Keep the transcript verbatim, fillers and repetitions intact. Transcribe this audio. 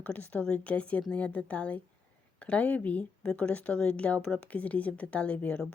Використовують для з'єднання деталей, крайові використовують для обробки зрізів деталей виробу.